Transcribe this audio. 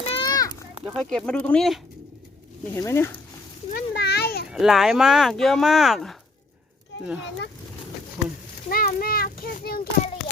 เดี๋ยวค่อยเก็บมาดูตรงนี้นี่ นี่เห็นไหมเนี่ย มันหลาย หลายมาก เยอะมาก แม่แม่แค่ซิงแค่